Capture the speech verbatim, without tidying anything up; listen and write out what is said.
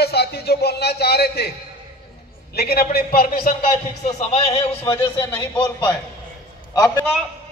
साथी जो बोलना चाह रहे थे, लेकिन अपनी परमिशन का फिक्स समय है, उस वजह से नहीं बोल पाए। अब।